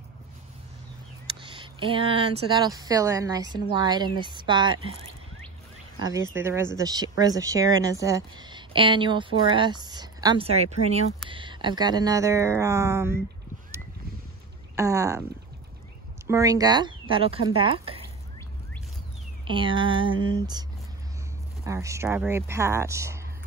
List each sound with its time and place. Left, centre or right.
1.4 s speech: centre
6.3 s speech: centre
14.8 s speech: centre
16.3 s speech: centre
19.4 s speech: centre
21.6 s speech: centre